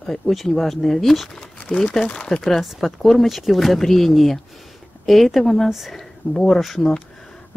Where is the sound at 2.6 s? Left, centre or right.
Centre.